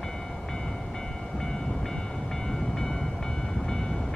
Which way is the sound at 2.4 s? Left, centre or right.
Centre.